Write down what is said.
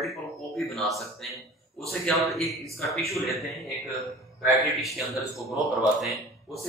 Multiple copy बना सकते हैं। उसे क्या होता है, एक इसका टिश्यू लेते हैं, एक पेट्री डिश के अंदर इसको ग्रो करवाते हैं, उससे।